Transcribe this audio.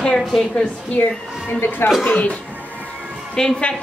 Caretakers here in the Cloghane. They in fact